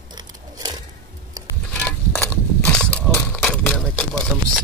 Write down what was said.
Pessoal, tô virando aqui, botando.